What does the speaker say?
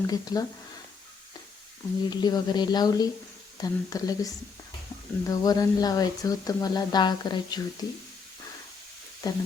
घेतलं. मग इडली वगैरे लावली. त्यानंतर लगेच वरण लावायचं होतं मला, डाळ करायची होती. त्यानंतर.